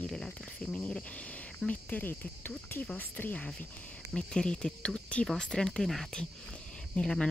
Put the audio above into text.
L'altro al femminile, metterete tutti i vostri avi, metterete tutti i vostri antenati. Nella mano.